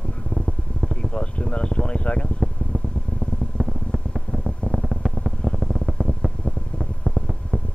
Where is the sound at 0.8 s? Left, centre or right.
Centre.